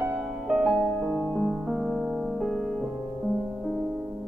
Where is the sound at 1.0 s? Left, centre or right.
Centre.